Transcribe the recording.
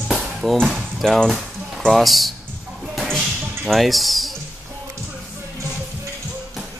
Boom, down, cross. Nice.